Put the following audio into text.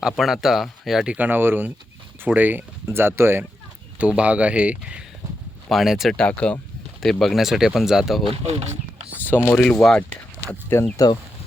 आपण आता या ठिकाणावरून पुढे जातो आहे. तो भाग आहे पाण्याचं टाकं, ते बघण्यासाठी आपण जात आहोत. समोरील वाट अत्यंत.